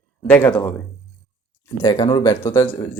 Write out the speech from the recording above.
দেখাতে হবে। দেখানোর ব্যর্থতা।